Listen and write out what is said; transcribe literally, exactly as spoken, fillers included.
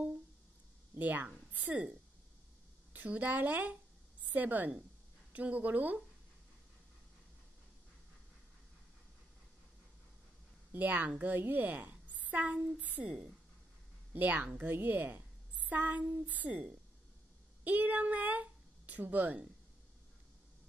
两次。 두 달에 세 번. 중국어로 两个月三次，两个月三次。일 년에 두 번.